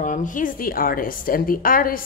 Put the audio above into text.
He's the artist, and the artist